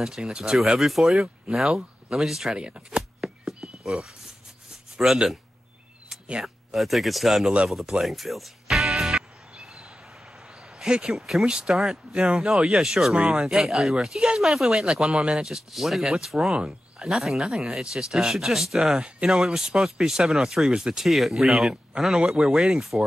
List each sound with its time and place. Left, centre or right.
0.0 s speech: centre
1.7 s a sound: centre
2.1 s speech: centre
2.5 s speech: centre
3.2 s a sound: centre
3.8 s speech: centre
6.4 s speech: centre
8.0 s music: centre
10.8 s speech: centre